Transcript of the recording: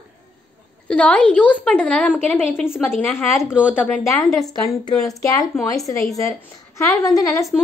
இந்த oil use பண்ணுறதுனால நமக்கு என்ன பெனிஃபிட்ஸ் பார்த்தீங்கன்னா ஹேர் க்ரோத், அப்புறம் dandruff control, scalp moisturiser, hair வந்து நல்லா.